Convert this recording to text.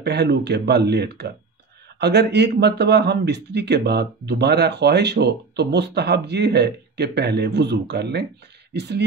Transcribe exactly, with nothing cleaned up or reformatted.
पहलू के बल लेट कर। अगर एक मरतबा हम बिस्तरी के बाद दोबारा ख्वाहिश हो तो मुस्तहब ये है कि पहले वुज़ू कर लें। इसलिए।